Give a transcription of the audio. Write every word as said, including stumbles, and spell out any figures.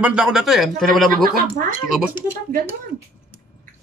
Banda ko dati eh. Kaya wala bubukod. Ubos. Sabi ko, ba't ganun?